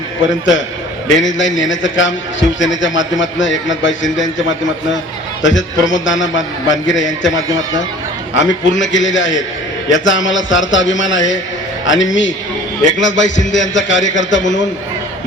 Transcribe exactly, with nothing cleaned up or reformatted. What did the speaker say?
पर्यंत drainage line नेण्याचं काम शिवसेनेच्या माध्यमातून, एकनाथभाई शिंदे यांच्या माध्यमातून, तसेच प्रमोद नाना बानगिरे यांच्या माध्यमातून आम्ही पूर्ण केलेले आहेत. याचा आम्हाला सार्थ अभिमान आहे आणि मी एकनाथभाई शिंदे यांचा कार्यकर्ता म्हणून.